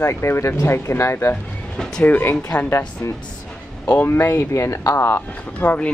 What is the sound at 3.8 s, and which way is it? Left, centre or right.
Speech, left.